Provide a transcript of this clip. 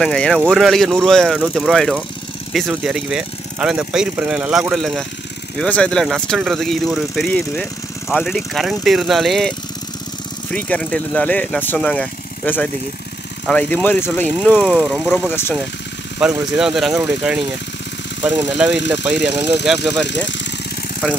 ஏன்னா ஒரு நாளைக்கு 100 ரூபா 150 ரூபா ஆகிடும் டீசல் ஊற்றி இறக்கவே. ஆனால் இந்த பயிர் பாருங்க, நல்லா கூட இல்லைங்க. விவசாயத்தில் நஷ்டன்றதுக்கு இது ஒரு பெரிய இது. ஆல்ரெடி கரண்ட்டு இருந்தாலே, ஃப்ரீ கரண்ட் இருந்தாலே நஷ்டம்தாங்க விவசாயத்துக்கு. ஆனால் இது மாதிரி சொல்ல இன்னும் ரொம்ப ரொம்ப கஷ்டங்க. பாருங்க, இதான் வந்து ரங்கனுடைய கழனிங்க. பாருங்கள், நல்லாவே இல்லை பயிர், அங்கங்கே கேப் கேப்பாக இருக்குது பாருங்கள்.